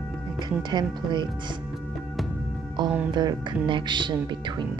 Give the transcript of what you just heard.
And contemplate on the connection between